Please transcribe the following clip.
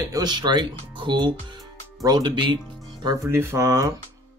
It was straight, cool, rolled the beat, perfectly fine.